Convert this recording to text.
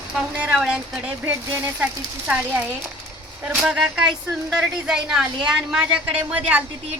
पाहुण्या रावळ्यांकडे भेट देण्यासाठीची साडी आहे. तर बघा, काय सुंदर डिझाईन आली आहे आणि माझ्याकडे मध्ये आलती ती.